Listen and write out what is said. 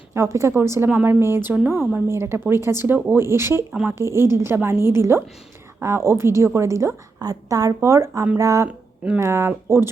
অপেক্ষা করছিলাম আমার মেয়ের জন্য। আমার মেয়ের একটা পরীক্ষা ছিল, ও এসে আমাকে এই রিলটা বানিয়ে দিল, ও ভিডিও করে দিল। আর তারপর আমরা ওর।